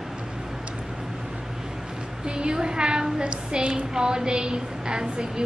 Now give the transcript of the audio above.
Do you have the same holidays as the